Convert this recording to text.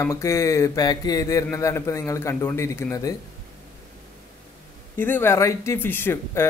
നമുക്ക് പാക്ക് ചെയ്ത് തരുന്നതാണ് ഇപ്പോൾ നിങ്ങൾ കണ്ടുകൊണ്ടിരിക്കുന്നത്. ഇത് വെറൈറ്റി ഫിഷ്.